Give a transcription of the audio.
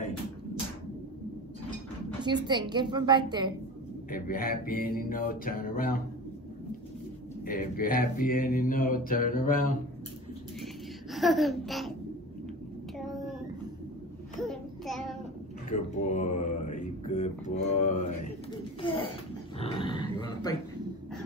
Houston, get from back there. If you're happy and you know, turn around. If you're happy and you know, turn around. Good boy, you good boy. You wanna fight?